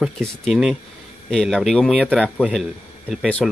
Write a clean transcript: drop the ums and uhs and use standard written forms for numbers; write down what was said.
Pues que si tiene el abrigo muy atrás, pues el peso.